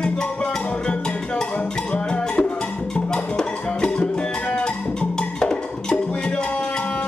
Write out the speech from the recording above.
Paco respetaba su araya, la tónica nena. Cuidado.